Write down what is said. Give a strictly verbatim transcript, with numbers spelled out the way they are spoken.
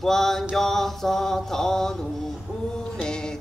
Quan cho so thọ đủ u nè.